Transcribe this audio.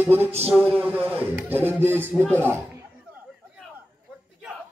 Challengers Mukkada.